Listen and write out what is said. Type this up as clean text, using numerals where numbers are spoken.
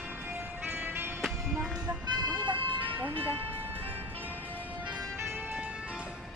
On y va, on y va, on y va.